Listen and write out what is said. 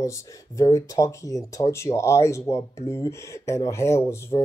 Was very talky and touchy. Her eyes were blue and her hair was very